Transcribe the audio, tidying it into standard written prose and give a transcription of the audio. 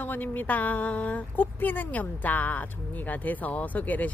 영원입니다. 꽃피는 염자 정리가 돼서 소개를.